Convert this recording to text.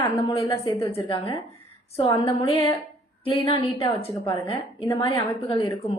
அந்த மூலையில தான் சேர்த்து வச்சிருக்காங்க. ஸோ அந்த மூலையை க்ளீனாக நீட்டாக வச்சுக்க பாருங்க. இந்த மாதிரி அமைப்புகள் இருக்கும்.